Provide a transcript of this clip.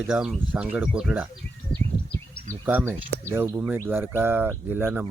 ધામ સાંગડ કોટડા મુકામે દેવભૂમિ દ્વારકા જિલ્લાના.